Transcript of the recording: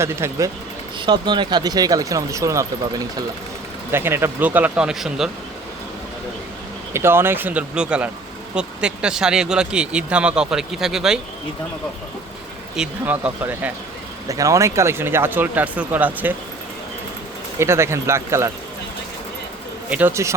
খাদি থাকবে, সব ধরনের খাদি শাড়ি কালেকশন আমাদের শোরুমে আপনি পাবেন ইনশাল্লাহ। দেখেন এটা ব্লু কালারটা অনেক সুন্দর, এটা অনেক সুন্দর ব্লু কালার। প্রত্যেকটা শাড়ি এগুলো কি ঈদ ধামাকা অফারে কি থাকবে ভাই? ঈদ ধামাকা অফার। ঈদ ধামাকা অফারে, হ্যাঁ। দেখেন অনেক কালেকশন, এই যে আঁচল টার্সেল করা আছে। এটা দেখেন ব্ল্যাক কালার, এটা হচ্ছে।